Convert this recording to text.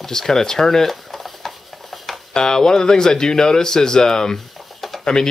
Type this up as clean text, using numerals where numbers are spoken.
Just kind of turn it. One of the things I do notice is, I mean,